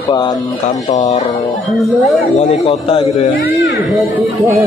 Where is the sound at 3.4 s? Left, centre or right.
Left.